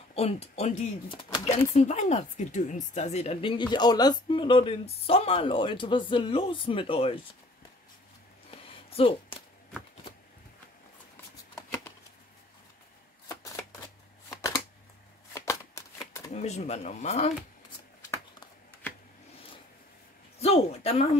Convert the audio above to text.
Und die ganzen Weihnachtsgedöns da sehe, dann denke ich auch, lasst mir doch den Sommer, Leute. Was ist denn los mit euch? So. Mischen wir nochmal. So, dann machen